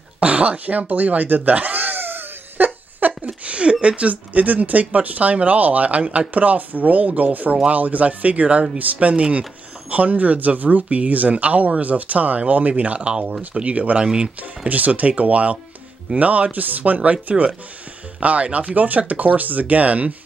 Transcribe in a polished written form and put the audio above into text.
Oh, I can't believe I did that. It didn't take much time at all. I put off Rollgo for a while because I figured I would be spending hundreds of rupees and hours of time. Well, maybe not hours, but you get what I mean. It just would take a while. No, I just went right through it. Alright, now if you go check the courses again,